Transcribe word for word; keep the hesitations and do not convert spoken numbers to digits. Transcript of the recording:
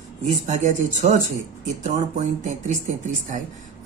વીસ ભાગ્યા જે છ છે એ ત્રણ પોઈન્ટ તેત્રીસ તેત્રીસ થાય.